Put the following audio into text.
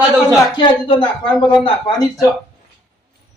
જવું છે. નાખી હજી તો નાખવાની, બધા નાખવાની જ છે.